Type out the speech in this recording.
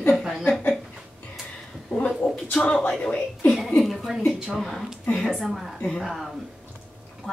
Hapana. Umekuwa ukichoma, by the way. Nimekuwa nikichoma, nikasema.